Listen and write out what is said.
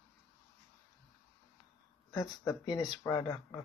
That's the finished product of